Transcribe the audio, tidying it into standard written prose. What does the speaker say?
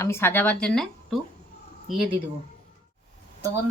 আমি সাজাবার জন্য একটু ইয়ে দিয়ে দেবো। তো বন্ধু।